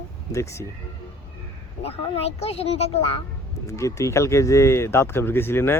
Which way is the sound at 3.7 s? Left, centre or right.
Left.